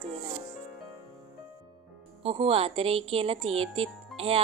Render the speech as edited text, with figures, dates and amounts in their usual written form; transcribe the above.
වෙනවා. ඔහු ආදරෙයි කියලා තියෙද්දිත් ඇය.